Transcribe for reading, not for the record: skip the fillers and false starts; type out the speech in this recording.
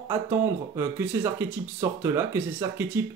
Attendre que ces archétypes sortent là, que ces archétypes